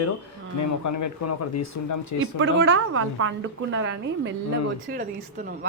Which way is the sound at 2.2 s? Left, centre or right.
Right.